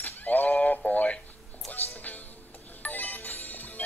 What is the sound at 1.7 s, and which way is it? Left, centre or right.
Music, left.